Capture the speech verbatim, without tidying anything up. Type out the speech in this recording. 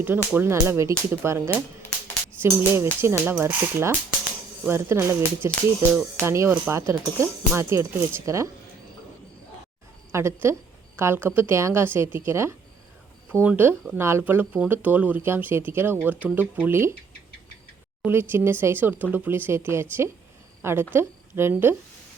கொள்ளு நல்லா வெடிக்குது பாருங்கள். சிம்லேயே வச்சு நல்லா வறுத்துக்கலாம். வறுத்து நல்லா வெடிச்சிருச்சு. இது தனியாக ஒரு பாத்திரத்துக்கு மாற்றி எடுத்து வச்சுக்கிறேன். அடுத்து கால் கப்பு தேங்காய் சேர்த்திக்கிறேன். பூண்டு நாலு பல் பூண்டு தோல் உரிக்காமல் சேர்த்திக்கிறேன். ஒரு துண்டு புளி, புளி சின்ன சைஸ் ஒரு துண்டு புளி சேர்த்தியாச்சு. அடுத்து ரெண்டு.